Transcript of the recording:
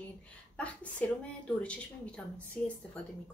وقتی سرم دور چشم ویتامین C استفاده.